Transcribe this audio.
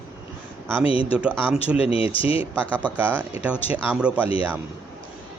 আমি দুটো আম ছুলে নিয়েছি পাকা পাকা, এটা হচ্ছে আম্রপালি আম।